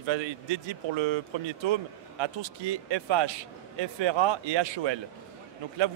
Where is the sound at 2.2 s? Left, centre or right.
Right.